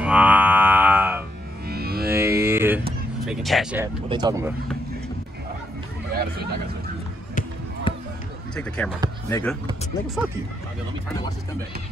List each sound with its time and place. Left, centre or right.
0.0 s a sound: centre
1.7 s music: right
2.0 s music: centre
2.4 s a sound: centre
3.3 s speech: centre
7.9 s run: centre
8.5 s speech: centre